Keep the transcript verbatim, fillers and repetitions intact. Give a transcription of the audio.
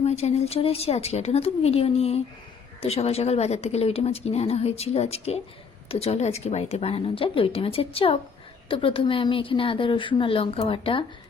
My channel. চলে এসেছি আজকে একটা নতুন ভিডিও নিয়ে। তো সকাল সকাল বাজার থেকে লইটে মাছ কিনে আনা হয়েছিল আজকে। তো চলো আজকে বাড়িতে বানানো যাক লইটে মাছের চপ। তো প্রথমে আমি এখানে আদা, রসুন আর লঙ্কা বাটা।